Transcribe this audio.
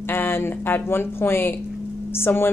And at one point, some